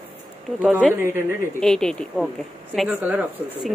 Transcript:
2880. 880, okay. Single colour options.